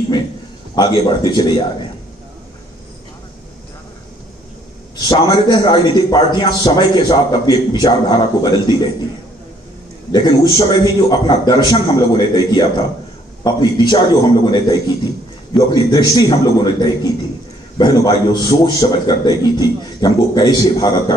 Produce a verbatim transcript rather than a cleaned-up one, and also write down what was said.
में आगे बढ़ते चले जा रहे हैं। सामान्यतः राजनीतिक पार्टियां समय के साथ अपनी विचारधारा को बदलती रहती हैं, लेकिन उस समय भी जो अपना दर्शन हम लोगों ने तय किया था, अपनी दिशा जो हम लोगों ने तय की थी, जो अपनी दृष्टि हम लोगों ने तय की थी, बहनों भाइयों, सोच समझ कर तय की थी कि हमको कैसे भारत का।